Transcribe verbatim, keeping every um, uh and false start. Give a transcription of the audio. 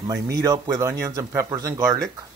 My meat up with onions and peppers and garlic.